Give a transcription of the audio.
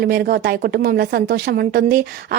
మెరుగవుతాయి. కుటుంబంలో సంతోషం ఉంటుంది.